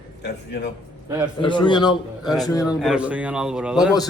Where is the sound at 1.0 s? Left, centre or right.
Centre.